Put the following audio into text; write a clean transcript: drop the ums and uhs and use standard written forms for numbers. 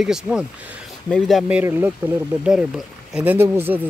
Biggest one. Maybe that made her look a little bit better, but and then there was the